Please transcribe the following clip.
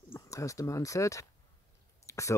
as the man said. So